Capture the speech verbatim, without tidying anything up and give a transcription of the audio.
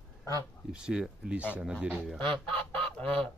И все листья на деревьях.